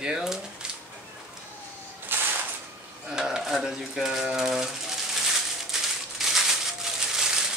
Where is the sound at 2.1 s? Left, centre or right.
Right.